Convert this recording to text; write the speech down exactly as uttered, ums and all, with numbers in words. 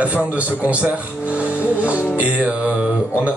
La fin de ce concert et euh, on a.